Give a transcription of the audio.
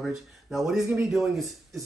Now what he's going to be doing is